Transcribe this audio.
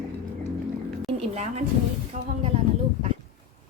กินอิ่มแล้วงั้นทีนี้เข้าห้องได้แล้วนะลูกไป